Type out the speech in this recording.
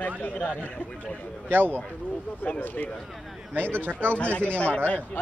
क्या हुआ? नहीं तो छक्का उसने इसीलिए मारा है।